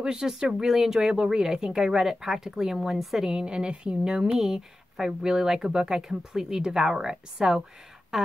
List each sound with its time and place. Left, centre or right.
0.0 s speech: centre
1.0 s speech: centre
3.3 s speech: centre